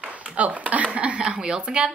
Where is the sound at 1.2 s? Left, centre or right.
Right.